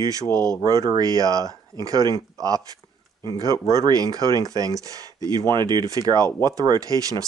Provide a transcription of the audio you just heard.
Usual rotary encoding things that you'd want to do to figure out what the rotation of